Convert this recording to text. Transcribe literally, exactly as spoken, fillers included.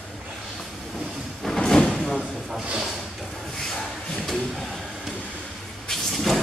Non si è fatto.